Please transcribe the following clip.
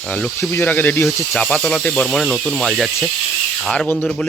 লক্ষ্মী পুজোর আগে রেডি হচ্ছে চাপাতলাতে বর্মনের নতুন মাল যাচ্ছে। আর বন্ধুরা বলে।